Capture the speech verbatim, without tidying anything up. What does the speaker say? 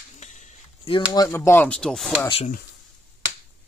Even the light in the bottom's still flashing.